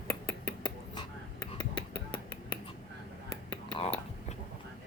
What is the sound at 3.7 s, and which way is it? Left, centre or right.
Whispering, left.